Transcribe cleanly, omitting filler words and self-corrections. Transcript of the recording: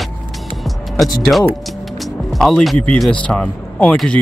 That's dope. I'll leave you be this time. Only because you